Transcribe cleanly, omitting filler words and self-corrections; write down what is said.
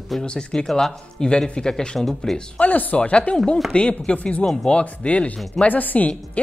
Depois vocês clicam lá e verificam a questão do preço. Olha só, já tem um bom tempo que eu fiz o unboxing dele, gente. Mas assim,